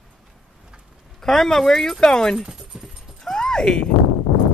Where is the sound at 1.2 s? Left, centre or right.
Centre.